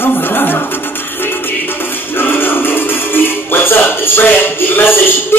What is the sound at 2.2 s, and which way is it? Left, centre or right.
Music, left.